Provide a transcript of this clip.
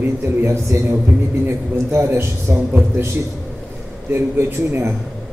Părintelui Arsenie au primit binecuvântarea și s-au împărtășit de rugăciunea.